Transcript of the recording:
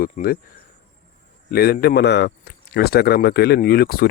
జరుగుతుంది. లేదంటే మన ఇన్స్టాగ్రామ్లోకి వెళ్ళి న్యూ లుక్.